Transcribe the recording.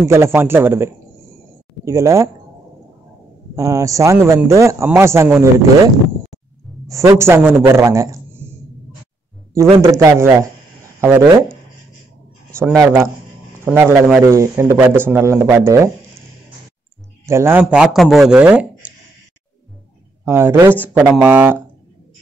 Colour ஃபாண்ட்டில் வருது. இதில் song வந்து அம்மா சாங் ஒன்று இருக்குது, ஃபோக் சாங் ஒன்று போடுறாங்க. இவன் இருக்கார்ல, அவர் சொன்னார் தான், சொன்னார்ல அது மாதிரி ரெண்டு பாட்டு சொன்னார்ல அந்த பாட்டு. இதெல்லாம் பார்க்கும்போது ரேஸ் படமா?